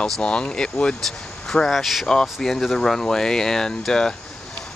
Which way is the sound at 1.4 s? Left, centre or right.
Centre.